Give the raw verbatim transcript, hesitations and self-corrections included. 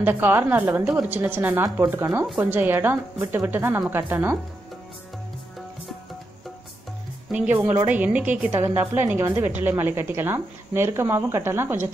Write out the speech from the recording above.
அந்த கார்னரில் வந்து ஒரு சின்ன சின்ன நாட் போட்டுக்கணும். கொஞ்சம் இடம் விட்டு விட்டு தான் நம்ம கட்டணும். நீங்கள் உங்களோட எண்ணிக்கைக்கு தகுந்தாப்புல நீங்கள் வந்து வெற்றிலை மாலை கட்டிக்கலாம். நெருக்கமாகவும் கட்டலாம், கொஞ்சம்.